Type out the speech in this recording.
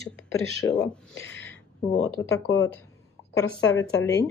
Все пришила. Вот такой вот красавец олень.